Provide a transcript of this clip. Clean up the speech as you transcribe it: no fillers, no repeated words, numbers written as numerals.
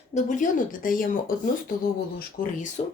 До бульйону додаємо 1 столову ложку рису.